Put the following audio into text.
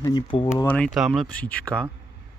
Není povolovaný tamhle příčka.